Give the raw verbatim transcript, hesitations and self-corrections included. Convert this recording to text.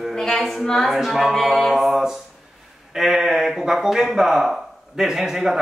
お願いします。お願いします。えー、こう学校現場で先生方